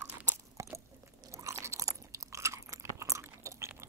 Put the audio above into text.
(no speech)